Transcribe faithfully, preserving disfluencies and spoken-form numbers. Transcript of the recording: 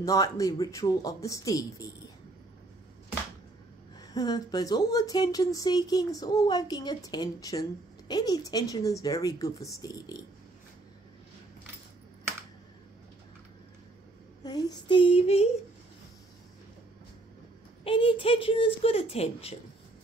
Nightly ritual of the Stevie. I suppose all attention seeking, it's all waking attention. Any attention is very good for Stevie. Hey, Stevie? Any attention is good attention.